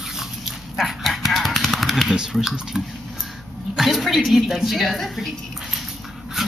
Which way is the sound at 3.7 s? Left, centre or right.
Centre.